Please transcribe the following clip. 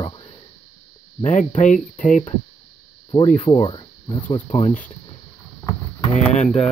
Magtape 44. That's what's punched. And